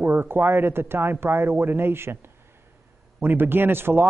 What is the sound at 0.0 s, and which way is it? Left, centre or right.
Speech, right.